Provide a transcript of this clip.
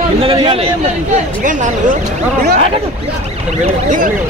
కిందకి దిగాలి.